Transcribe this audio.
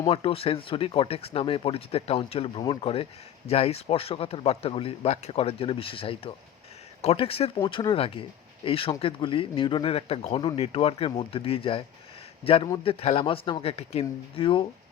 Somatosensory cortex নামে পরিচিত একটা অঞ্চলে ভ্রমণ করে, যা এই স্পর্শকাতর বার্তাগুলি ব্যাখ্যা করার জন্য বিশেষায়িত। কর্টেক্সের পৌঁছানোর আগে এই সংকেতগুলি নিউরনের একটা ঘন নেটওয়ার্কের মধ্যে দিয়ে যায়, যার মধ্যে থ্যালামাস নামক একটা কেন্দ্রীয়